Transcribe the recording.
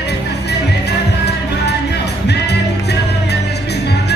He llegado al baño, me he duchado y he despilfarrado.